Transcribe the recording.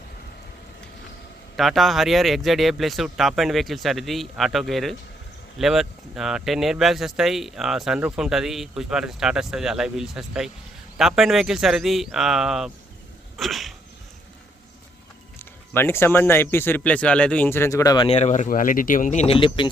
Tata Harrier XZA Plus top end vehicle sir ఇది. Auto gear lever, 10 air bags వస్తాయి, sun roof ఉంటుంది, push button start వస్తుంది, alloy wheels వస్తాయి. Top end vehicle sir ఇది. బండికి సంబంధించిన ఏ పీస్ రిప్లేస్ కాలేదు. ఇన్సూరెన్స్ కూడా వన్ ఇయర్ వరకు వ్యాలిడిటీ ఉంది. నిల్.